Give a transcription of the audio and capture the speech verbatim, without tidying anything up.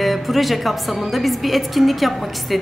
Proje kapsamında biz bir etkinlik yapmak istedik.